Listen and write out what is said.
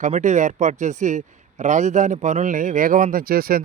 Committee ఏర్పాటు చేసి రాజధాని పనుల్ని వేగవంతం చేసేందుకు.